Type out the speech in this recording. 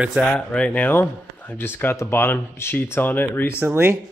It's at right now. I've just got the bottom sheets on it recently.